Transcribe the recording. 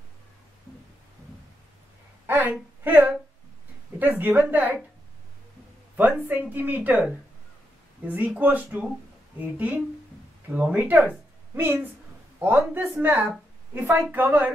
And here it is given that 1 centimeter is equals to 18 kilometers. Means on this map, if I cover